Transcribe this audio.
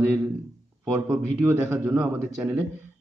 পরপর ভিডিও দেখার জন্য আমাদের চ্যানেলে।